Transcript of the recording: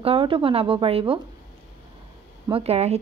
কুকাৰতো বনাব পাৰিব। মই কেৰাহীত।